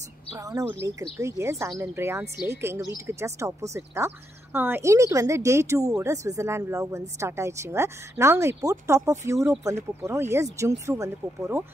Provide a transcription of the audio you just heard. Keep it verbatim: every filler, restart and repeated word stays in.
சூப்பரான ஒரு லேக் இருக்குது. Yes, I mean Brienz Lake. எங்கள் வீட்டுக்கு ஜஸ்ட் ஆப்போசிட் தான். இன்றைக்கி வந்து டே டூவோட சுவிட்சர்லாண்ட் vlog வந்து ஸ்டார்ட் ஆயிடுச்சுங்க. நாங்கள் இப்போது டாப் ஆஃப் யூரோப் வந்து போக போகிறோம். எஸ், ஜுங்ஃப்ரூ வந்து போக போகிறோம்.